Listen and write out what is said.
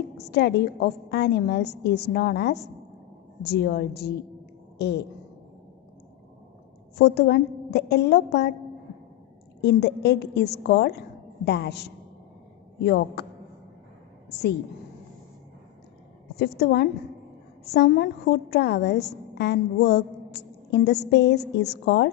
Study of animals is known as zoology. A. Fourth one, the yellow part in the egg is called dash. Yolk. C. Fifth one, someone who travels and works in the space is called.